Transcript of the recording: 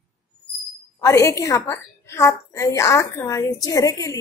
और एक यहाँ पर हाथ, आँख, चेहरे के लिए।